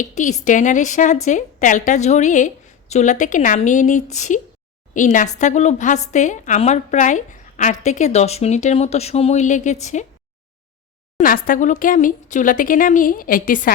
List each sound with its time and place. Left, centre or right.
0.0 s a woman's voice: left
11.2 s speech: left